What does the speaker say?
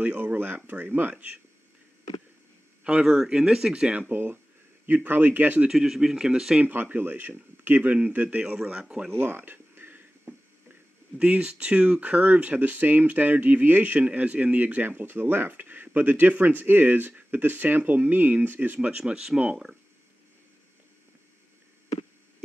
Overlap very much. However, in this example, you'd probably guess that the two distributions came from the same population, given that they overlap quite a lot. These two curves have the same standard deviation as in the example to the left, but the difference is that the sample means is much, much smaller.